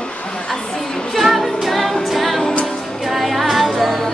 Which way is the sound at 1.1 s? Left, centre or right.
Centre.